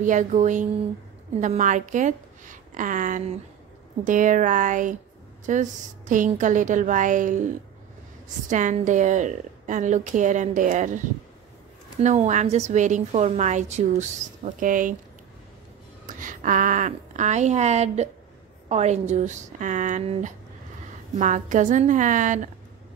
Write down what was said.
We are going in the market, and there I just think a little while, stand there and look here and there. No, I'm just waiting for my juice, okay? I had orange juice and my cousin had